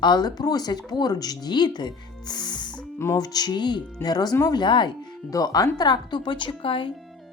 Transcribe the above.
Але просять поруч діти: "Тсс, мовчи, не розмовляй, до антракту почекай".